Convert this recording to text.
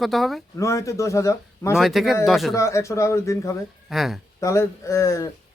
কত হবে? 9 হইতে 10,000। 9 থেকে 10,000। 100 টাকা করে দিন খাবে। হ্যাঁ। তাহলে।